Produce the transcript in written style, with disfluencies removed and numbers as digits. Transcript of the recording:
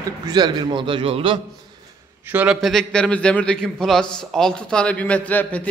Güzel bir montaj oldu. Şöyle peteklerimiz Demirdöküm Plus. 6 tane 1 metre petek.